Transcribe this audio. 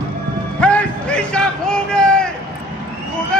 Hässlicher Vogel!